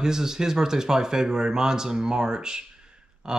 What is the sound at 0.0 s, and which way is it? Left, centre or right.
Speech, centre.